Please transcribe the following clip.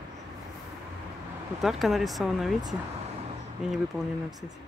Тут арка нарисована, видите? И не выполнена, кстати.